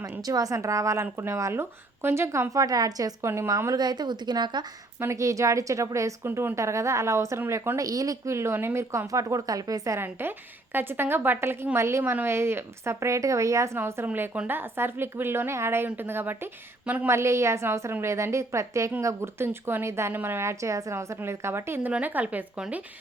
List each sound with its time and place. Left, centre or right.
0.0 s a woman's voice: right
3.2 s a woman's voice: right
3.7 s speech: right
4.9 s a woman's voice: right
6.2 s a woman's voice: right
7.8 s a woman's voice: right
9.1 s speech: right
10.0 s a woman's voice: right
13.7 s a woman's voice: right
17.1 s a woman's voice: right
21.9 s a woman's voice: right